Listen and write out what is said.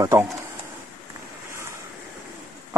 个洞。